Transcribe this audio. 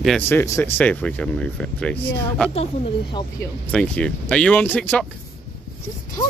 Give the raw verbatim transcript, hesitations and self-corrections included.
Yeah, see, see, see if we can move it, please. Yeah, we definitely help you. Thank you. Are you on TikTok? Just talk.